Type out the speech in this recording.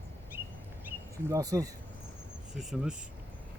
Şimdi asıl süsümüz.